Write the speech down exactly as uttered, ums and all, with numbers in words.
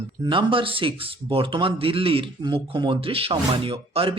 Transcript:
Number six, বর্তমান দিল্লির মুখ্যমন্ত্রী সম্মানীয়।